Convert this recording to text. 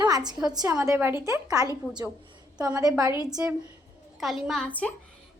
আজকে হচ্ছে আমাদের বাড়িতে কালী পুজো। তো আমাদের বাড়ির যে কালীমা আছে,